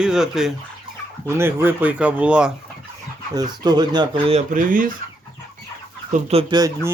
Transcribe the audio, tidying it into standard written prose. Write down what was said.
Різати. У них випийка була з того дня, коли я привіз. Тобто 5 днів.